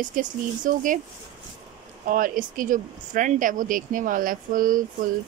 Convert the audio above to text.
इसके स्लीव्स हो गए और इसकी जो फ्रंट है वो देखने वाला है, फुल फुल।